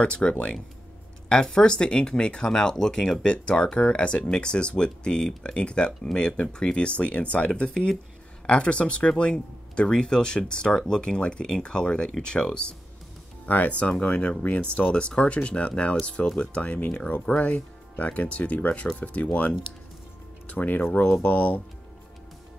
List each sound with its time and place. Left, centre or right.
0.0 s speech: left
13.5 s speech: left
20.4 s speech: left